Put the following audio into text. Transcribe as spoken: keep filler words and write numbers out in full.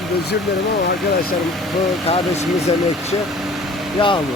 Özür dilerim ama arkadaşlar, bu kardeşimiz emekçi. Yağmur.